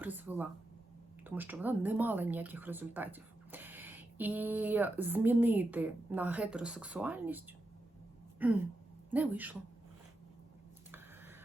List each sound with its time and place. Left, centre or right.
0.0 s speech: centre